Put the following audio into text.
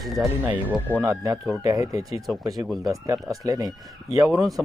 झाली नाही व कोण अज्ञात चोरटे आहेत याची चौकशी गुलदस्त्यात असल्याने यावरून.